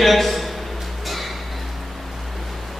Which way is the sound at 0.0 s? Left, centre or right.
Centre.